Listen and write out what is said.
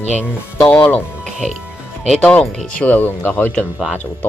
鷹、多龍奇，你多龍奇超有用噶，可以進化做多。